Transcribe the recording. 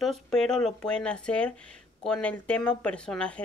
Pero lo pueden hacer con el tema o personaje.